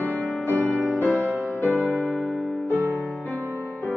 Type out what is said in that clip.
(no speech)